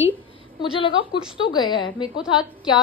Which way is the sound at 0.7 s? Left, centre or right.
Left.